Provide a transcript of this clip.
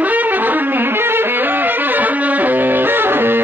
(no speech)